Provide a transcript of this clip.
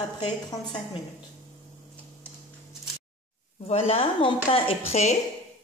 Après 35 minutes. Voilà, mon pain est prêt.